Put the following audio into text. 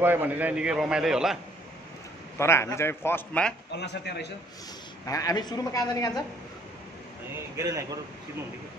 गयो भने चाहिँ निकै रमाइलो होला। तर हामी चाहिँ फर्स्टमा हामी सुरुमा कहाँ जाने, कहाँ छ?